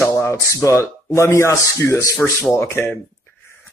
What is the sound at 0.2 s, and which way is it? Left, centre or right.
Speech, left.